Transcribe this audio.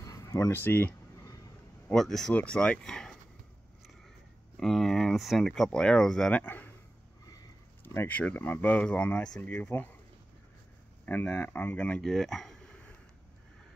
We're gonna see what this looks like and send a couple arrows at it. Make sure that my bow is all nice and beautiful and that I'm gonna get